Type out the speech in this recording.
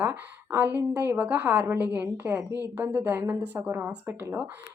ಅಲ್ಲಿಂದ ಇವಾಗ ಹಾರ್ವಳ್ಳಿಗೆ ಎಂಟ್ರಿ ಆದ್ವಿ. ಇದು ಬಂದು ದಯಾನಂದ ಸಾಗರ್ ಹಾಸ್ಪಿಟಲು.